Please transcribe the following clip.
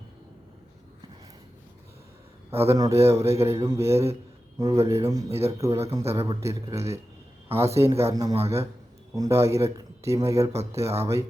அதனுடைய உரைகளிலும் வேறு நூல்களிலும் இதற்கு விளக்கம் தரப்பட்டிருக்கிறது. ஆசையின் காரணமாக உண்டாகிற தீமைகள் 10. அவை.